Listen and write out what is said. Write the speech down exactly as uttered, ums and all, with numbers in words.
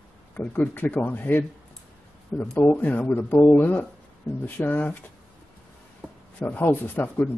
Got a good click-on head with a ball, you know, with a ball in it, in the shaft. So it holds the stuff good and